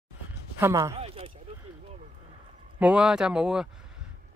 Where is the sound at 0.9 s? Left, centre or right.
Right.